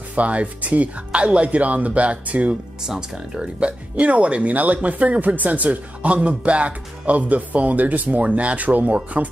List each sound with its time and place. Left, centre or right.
0.1 s speech: right
2.8 s speech: centre; by 9.3 s right